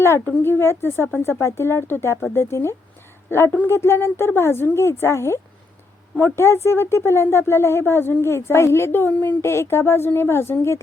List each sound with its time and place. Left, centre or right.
0.0 s speech: left